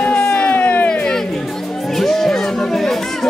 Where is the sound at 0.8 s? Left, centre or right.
Left.